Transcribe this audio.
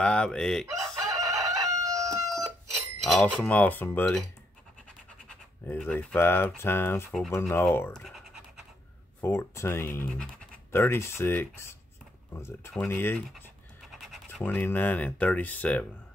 5X. Awesome, awesome, buddy. There's a 5 times for Bernard. 14, 36, was it 28, 29, and 37.